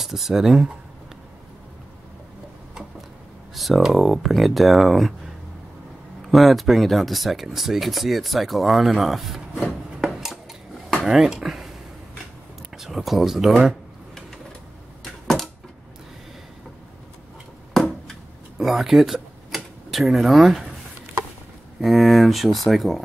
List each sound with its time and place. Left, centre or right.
0.0 s speech: centre
3.5 s speech: centre
6.2 s speech: centre
12.7 s speech: centre
15.2 s a sound: centre
17.7 s a sound: centre
18.6 s speech: centre
19.1 s a sound: centre
21.8 s speech: centre